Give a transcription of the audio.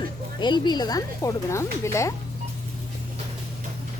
எல்பியில் தான் போடுவினோம் விலை.